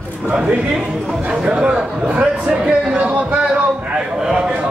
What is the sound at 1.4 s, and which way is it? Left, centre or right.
Speech, centre.